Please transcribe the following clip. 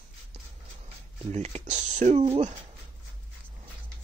Like so.